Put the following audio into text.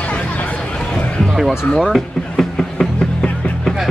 You want some water?